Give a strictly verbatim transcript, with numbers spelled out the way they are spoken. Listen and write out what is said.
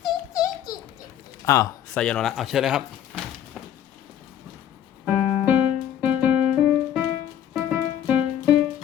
อ้าวไซโยนาระเอาเชิญเลยครับ